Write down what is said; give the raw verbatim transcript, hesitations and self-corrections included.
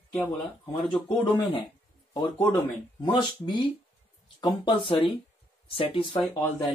क्या बोला, हमारा जो कोडोमेन है, और codomain must be compulsory satisfy all the.